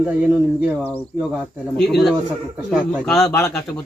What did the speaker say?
ಏನು ನಿಮಗೆ ಉಪಯೋಗ ಆಗ್ತಾ ಇಲ್ಲ, ಮಕ್ಕಳು ಬರುವ ಕಷ್ಟ ಆಗ್ತಾ ಇದೆ. ಭಾಳ ಕಷ್ಟ.